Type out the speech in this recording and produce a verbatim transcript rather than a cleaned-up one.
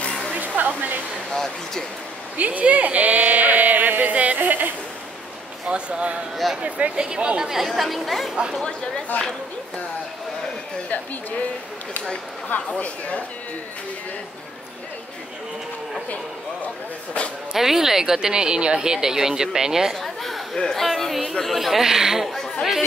Which part of Malaysia? Uh, P J. P J. Yeah, represent. Awesome. Yeah. Thank you for coming. Are you coming back to watch the rest of the movie? Uh, uh, Tak P J. Because I Ah, okay. was there. Okay. Have you like gotten it in your head that you're in Japan yet? Not really.